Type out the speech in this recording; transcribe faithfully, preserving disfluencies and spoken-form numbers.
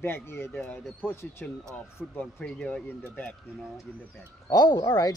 Back is the, the position of football player in the back, you know, in the back. Oh, all right.